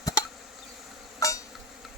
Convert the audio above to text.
(no speech)